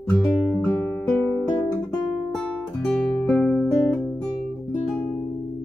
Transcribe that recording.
(no speech)